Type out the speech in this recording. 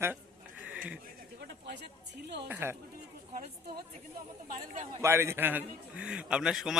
যে কটা পয়সা ছিল খরচ তো হচ্ছে, কিন্তু আমার তো বাইরে যাওয়া হয়। বাইরে যান, আপনার সময়।